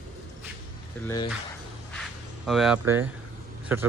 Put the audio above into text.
એટલે હવે આપણે શટર.